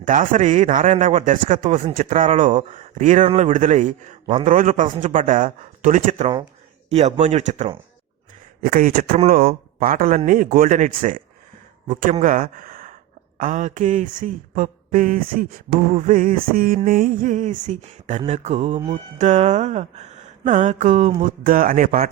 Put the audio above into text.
దాసరి నారాయణరావు గారు దర్శకత్వం వహించిన చిత్రాలలో రీరన్లో విడుదలై 100 రోజులు ప్రదర్శించబడ్డ తొలి చిత్రం ఈ అభిమన్యుడి చిత్రం. ఇక ఈ చిత్రంలో పాటలన్నీ గోల్డెన్ హిట్సే. ముఖ్యంగా ఆకేసి పప్పేసి బువ్వేసి నెయ్యేసి తనకో ముద్ద నాకో ముద్ద అనే పాట.